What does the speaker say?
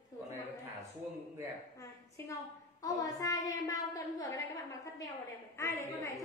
Con này thả xuông cũng đẹp. À, xinh không? Oversize cho em bao cân vừa, cái này các bạn mặc thắt đeo là đẹp. Ai lấy con này?